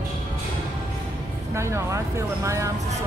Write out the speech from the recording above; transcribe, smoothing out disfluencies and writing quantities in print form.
Now you know how I feel when my arms are so